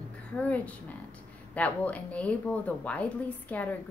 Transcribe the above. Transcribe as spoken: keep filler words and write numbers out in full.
Encouragement that will enable the widely scattered.